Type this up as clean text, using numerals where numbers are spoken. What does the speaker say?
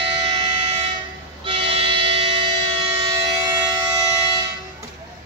(no speech)